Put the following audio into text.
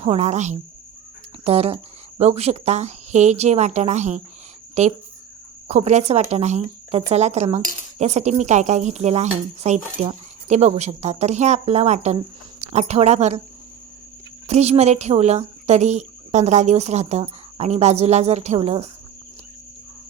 होणार आहे. तर बघू शकता, हे जे वाटण आहे ते खोबऱ्याचं वाटण आहे. तर चला तर मग त्यासाठी मी काय काय घेतलेलं आहे साहित्य ते बघू शकता. तर हे आपलं वाटण आठवडाभर फ्रीजमध्ये ठेवलं तरी 15 दिवस राहतं आणि बाजूला जर ठेवलं.